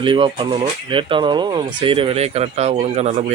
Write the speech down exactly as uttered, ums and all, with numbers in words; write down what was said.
தெளிவாக பண்ணணும். லேட்டானாலும் நம்ம செய்கிற வேலையை கரெக்டாக ஒழுங்காக நல்லபடியாக.